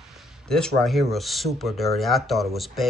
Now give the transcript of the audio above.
This right here was super dirty. I thought it was